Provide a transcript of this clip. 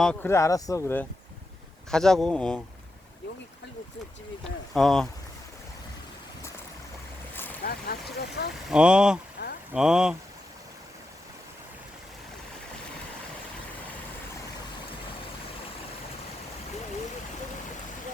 아, 그래, 알았어, 그래. 가자고, 어. 여기 칼국수 집이다. 어, 나 다 찍었어? 어, 어. 여기 칼국수.